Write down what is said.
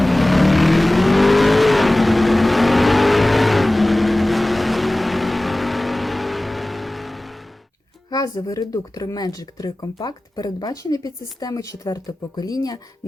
Газовий редуктор Magic 3 Compact передбачений під системи четвертого покоління.